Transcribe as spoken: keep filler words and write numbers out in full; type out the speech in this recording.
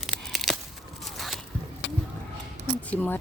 มันสิหมด